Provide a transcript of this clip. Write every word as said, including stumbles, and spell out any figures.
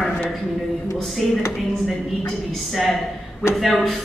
Of their community, who will say the things that need to be said without.